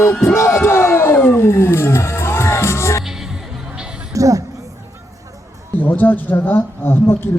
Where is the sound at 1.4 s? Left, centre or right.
Left.